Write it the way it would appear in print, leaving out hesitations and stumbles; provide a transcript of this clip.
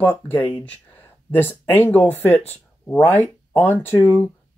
bump gauge. This angle fits right onto